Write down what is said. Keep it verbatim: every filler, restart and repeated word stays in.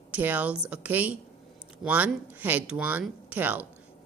Tails, okay? One head, one tail.